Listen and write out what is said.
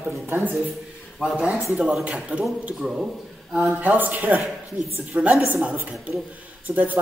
Intensive, while banks need a lot of capital to grow, and healthcare needs a tremendous amount of capital. So that's why.